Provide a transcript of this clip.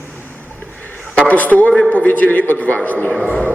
Apostołowie powiedzieli odważnie.